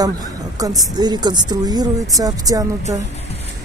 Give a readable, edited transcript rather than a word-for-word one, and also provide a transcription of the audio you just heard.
Там реконструируется, обтянуто.